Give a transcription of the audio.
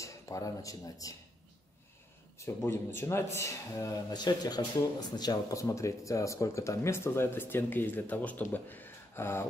Пора начинать. Все, будем начинать. Начать я хочу сначала посмотреть, сколько там места за этой стенкой есть, для того, чтобы